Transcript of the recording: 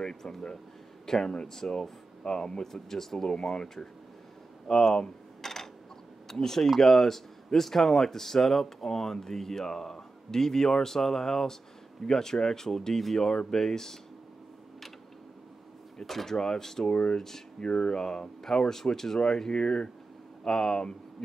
Straight from the camera itself with just a little monitor. Let me show you guys. This is kind of like the setup on the DVR side of the house. You got your actual DVR base. Get your drive storage, your power switches right here.